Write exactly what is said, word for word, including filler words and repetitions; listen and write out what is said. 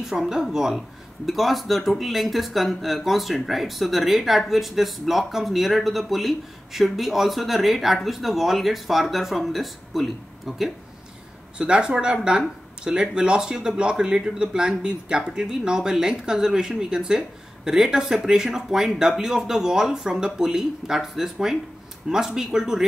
From the wall, because the total length is con uh, constant, right? So the rate at which this block comes nearer to the pulley should be also the rate at which the wall gets farther from this pulley. Okay, so that's what I've done. So let velocity of the block related to the plank be capital V. Now by length conservation we can say rate of separation of point W of the wall from the pulley, that's this point, must be equal to rate